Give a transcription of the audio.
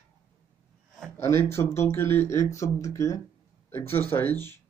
अनेक शब्दों के लिए एक शब्द के एक्सरसाइज।